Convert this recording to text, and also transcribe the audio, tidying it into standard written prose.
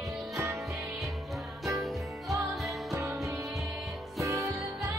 Leka. Barnen har med till.